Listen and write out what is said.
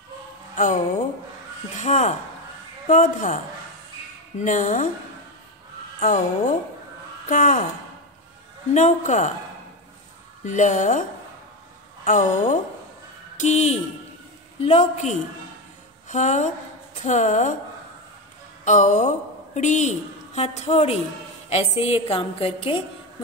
औ धा पौधा, न औ का नौका, ल औ की लौकी, ह थ औ ड़ी हथौड़ी। ऐसे ये काम करके।